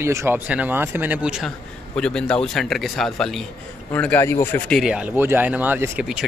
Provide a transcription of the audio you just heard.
ये शॉप्स हैं ना, वहाँ से मैंने पूछा, वो जो बिन दाऊद सेंटर के साथ वाली हैं, उन्होंने कहा जी वो 50 रियाल, वो जाए नमाज जिसके पीछे।